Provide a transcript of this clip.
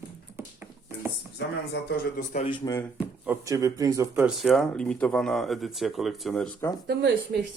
Więc w zamian za to, że dostaliśmy od Ciebie Prince of Persia, limitowana edycja kolekcjonerska. To myśmy.